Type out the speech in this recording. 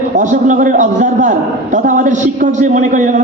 অশোকনগরের observer তথা আমাদের শিক্ষক হিসেবে মনে করি।